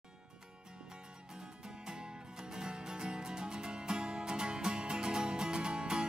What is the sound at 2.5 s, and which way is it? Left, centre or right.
Music, centre.